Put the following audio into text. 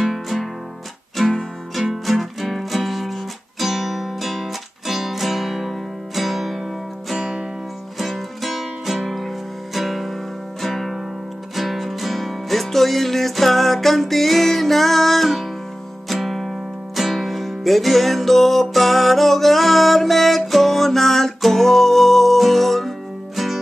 Estoy en esta cantina, bebiendo para ahogarme con alcohol.